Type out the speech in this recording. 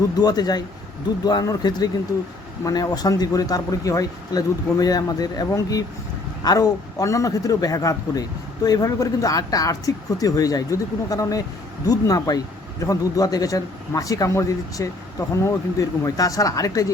দুধ দোয়াতে যাই, দুধ দোয়ানোর ক্ষেত্রে কিন্তু মানে অশান্তি করে, তারপরে কী হয়, তাহলে দুধ কমে যায় আমাদের, এবং কি আরও অন্যান্য ক্ষেত্রেও ব্যাঘাত করে। তো এইভাবে করে কিন্তু একটা আর্থিক ক্ষতি হয়ে যায়। যদি কোনো কারণে দুধ না পাই, যখন দুধ দোয়াতে গেছেন মাছি কামড় দিয়ে দিচ্ছে, তখনও কিন্তু এরকম হয়। তাছাড়া আরেকটা যে।